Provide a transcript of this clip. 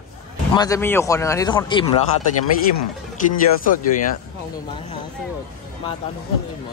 มันจะมีอยู่คนหนึงที่ทุกคนอิ่มแล้วค่ะ แต่ยังไม่อิ่ม กินเยอะสุดอยู่อย่างเงี้ย ของหนูมาช้าสุดมาตอนทุกคนอิ่ม.